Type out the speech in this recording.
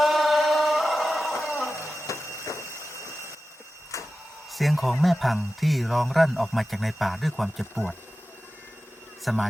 เสียงของแม่พังที่ร้องรั่นออกมาจากในป่าด้วยความเจ็บปวด สมา